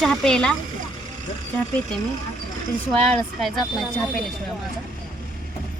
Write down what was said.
चहा प्यायला, चहा पिते मी, त्याच्याशिवाय आळस काय जात नाही चहा प्यायल्याशिवाय माझा.